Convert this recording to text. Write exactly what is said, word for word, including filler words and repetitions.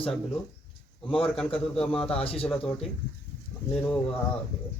సభ్యులు అమ్మవారి కనకదుర్గమాత ఆశీస్సులతోటి నేను. ఆ,